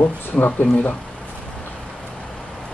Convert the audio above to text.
생각됩니다.